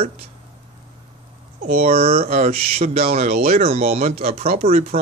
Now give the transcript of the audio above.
Or shut down at a later moment, a proper